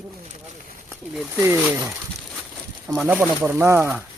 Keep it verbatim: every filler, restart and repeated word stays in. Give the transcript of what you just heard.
இது எடுத்து நம்ம என்ன பண்ண போகிறோம்னா.